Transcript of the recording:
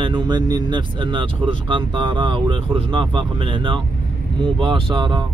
نمني النفس انها تخرج قنطرة ولا يخرج نفق من هنا مباشرة.